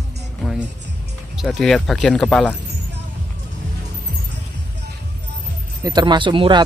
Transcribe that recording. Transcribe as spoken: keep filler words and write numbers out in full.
Nah, ini bisa dilihat bagian kepala. Ini termasuk murah.